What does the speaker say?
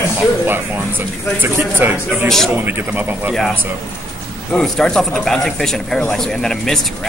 Off of platforms and to abuse people when they get them up on platforms. Yeah. So. Ooh, starts off with a bouncing fish and a paralyzer, and then a missed grab.